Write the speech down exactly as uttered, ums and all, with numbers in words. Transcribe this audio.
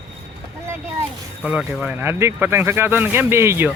પલોઠી વાળીને. હાર્દિક, પતંગ સકાતો ને કેમ બેસી ગયો?